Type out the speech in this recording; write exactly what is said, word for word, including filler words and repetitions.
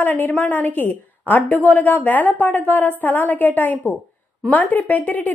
నిర్మాణానికి అడ్డుగోలుగా వేలంపాట ద్వారా స్థలాల కేటాయింపు. మంత్రి పెద్దిరెడ్డి.